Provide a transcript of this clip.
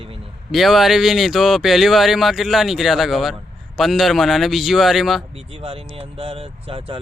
બે વારી વીની. તો પહેલી વારીમાં કેટલા નીકળ્યા હતા ગવાર? 15 મણ. અને બીજી વારીમાં? બીજી વારીની અંદર.